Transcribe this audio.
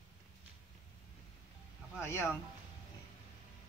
好不好用？